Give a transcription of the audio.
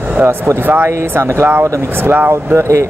Spotify, SoundCloud, Mixcloud e